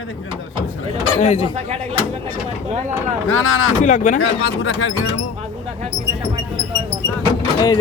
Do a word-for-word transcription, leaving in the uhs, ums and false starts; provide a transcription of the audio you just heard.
এই যে। না না না, কিছু লাগবে না। পাঁচ ঘন্টা খেয়াল কিনে নেবো। এই যে।